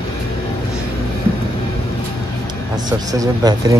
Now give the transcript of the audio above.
और सबसे जो बेहतरीन।